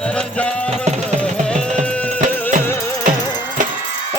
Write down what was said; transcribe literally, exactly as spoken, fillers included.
Punjab.